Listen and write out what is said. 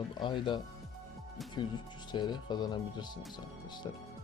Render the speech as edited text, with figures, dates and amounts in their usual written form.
Ayda 200-300 TL kazanabilirsiniz arkadaşlar.